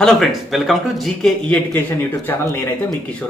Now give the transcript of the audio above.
Hello friends, welcome to GK e education YouTube channel. నేనైతే మీ కిషోర్.